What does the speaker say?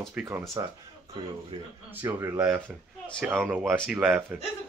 Speak on the side. Queen over there. She over there laughing. I don't know why she laughing.